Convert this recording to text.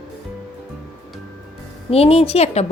নিয়ে নিয়েছি একটা।